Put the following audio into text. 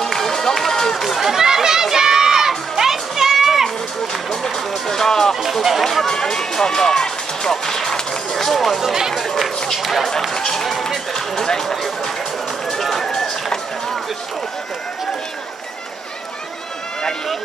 頑張って。